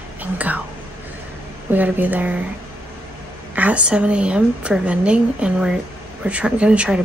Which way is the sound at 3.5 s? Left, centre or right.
Centre.